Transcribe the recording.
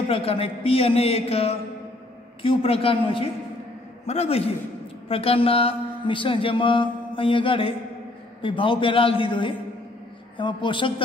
પ્રકારના, એક પી અને એક ક્યુ પ્રકારનો છે, બરાબર છે? પ્રકારના મિશ્રણ, જેમાં અહીં આગળ ભાવ પહેલાં આપી દીધો છે, એમાં પોષક.